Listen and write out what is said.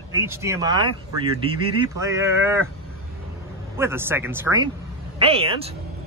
HDMI for your DVD player with a second screen, and